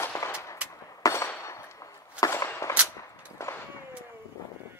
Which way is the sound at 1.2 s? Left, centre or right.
Left.